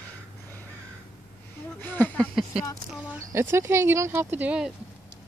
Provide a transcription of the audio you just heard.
I don't know about this rock, Mama. It's okay. You don't have to do it.